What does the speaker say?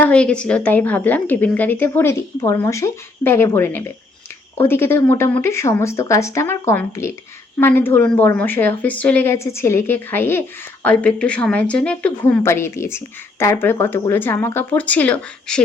হয়ে গেছিলো, তাই ভাবলাম টিফিন গাড়িতে ভরে দিই, বরমশাই ব্যাগে ভরে নেবে। ওদিকে তো মোটামুটি সমস্ত কাজটা আমার কমপ্লিট। মানে ধরুন বরমশাই অফিস চলে গেছে, ছেলেকে খাইয়ে অল্প একটু সময়ের জন্য একটু ঘুম পাড়িয়ে দিয়েছি। তারপরে কতগুলো জামা কাপড় ছিল।